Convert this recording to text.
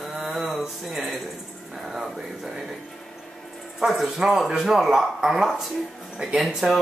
I don't see anything. No, I don't think it's anything. Fuck, there's no unlocks here? Like Intel.